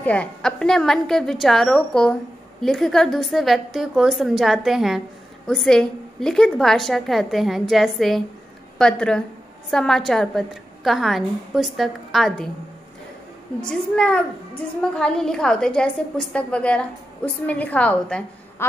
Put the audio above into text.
क्या है? अपने मन के विचारों को लिखकर दूसरे व्यक्ति को समझाते हैं उसे लिखित भाषा कहते हैं, जैसे पत्र, समाचार पत्र, कहानी, पुस्तक आदि। जिसमें खाली लिखा होता है, जैसे पुस्तक वगैरह, उसमें लिखा होता है।